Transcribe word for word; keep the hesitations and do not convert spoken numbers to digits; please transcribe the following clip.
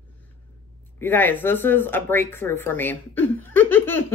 You guys, this is a breakthrough for me.